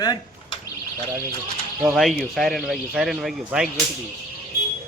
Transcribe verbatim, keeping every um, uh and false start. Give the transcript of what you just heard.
તો વાગ્યું સાયરન, વાગ્યું સાયરન, વાગ્યું, બાઈક જતી.